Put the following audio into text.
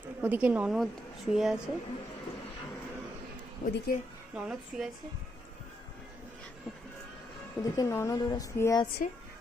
ওদিকে ননদ শুয়ে আছে, ওদিকে ননদ শুয়ে আছে, ওদিকে ননদ ওরা শুয়ে আছে।